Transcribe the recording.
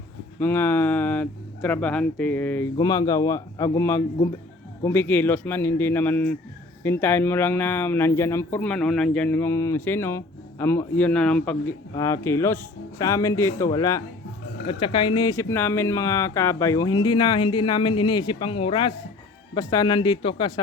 Mga trabahante eh, gumagawa, kumikilos man, hindi naman hintayin mo lang na nandyan ang foreman o nandyan kung sino, yun na ang pagkilos. Sa amin dito wala. At saka iniisip namin mga kaabay, oh, hindi namin iniisip ang oras. Basta nandito ka sa